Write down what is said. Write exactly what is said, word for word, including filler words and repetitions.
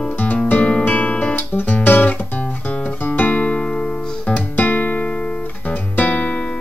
(no speech)